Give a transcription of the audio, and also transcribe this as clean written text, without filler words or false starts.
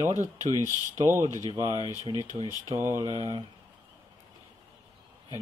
In order to install the device, we need to install an